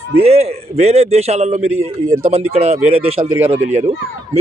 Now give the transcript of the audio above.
వేరే దేశాలలో మీరు ఎంతమంది ఇక్కడ వేరే దేశాలు తిరిగారో తెలియదు.